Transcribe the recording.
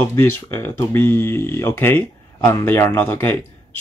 Of this to be okay, and they are not okay.